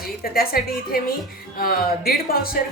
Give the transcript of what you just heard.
तर त्यासाठी इथे मी 1.5 पावशेर.